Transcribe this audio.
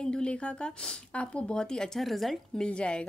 इंदुलेखा का, आपको बहुत ही अच्छा रिजल्ट मिल जाएगा।